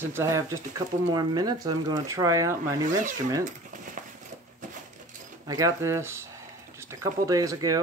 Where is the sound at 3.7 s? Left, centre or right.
Right.